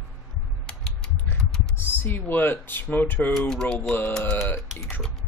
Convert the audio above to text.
See what Motorola Atrix.